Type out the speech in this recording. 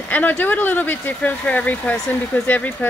And I do it a little bit different for every person because every